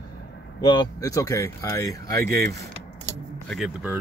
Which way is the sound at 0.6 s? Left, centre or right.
Centre.